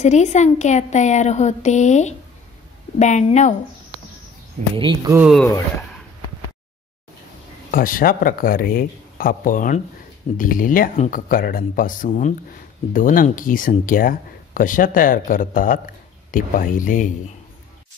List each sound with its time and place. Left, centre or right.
0.0 s a woman's voice: left
4.7 s speech: centre
5.3 s speech: centre
7.7 s speech: left